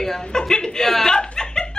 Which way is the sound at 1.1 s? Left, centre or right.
Left.